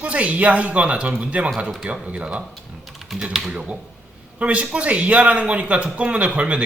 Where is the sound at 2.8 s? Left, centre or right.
Centre.